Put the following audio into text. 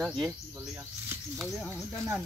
Ye. Bali ang hagdanan.